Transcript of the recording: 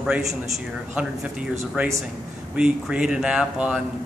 Celebration this year, 150 years of racing. We created an app on